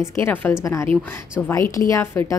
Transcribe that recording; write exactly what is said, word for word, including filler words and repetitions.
इसके रफल्स बना रही हूँ। सो वाइट लिया, फिर।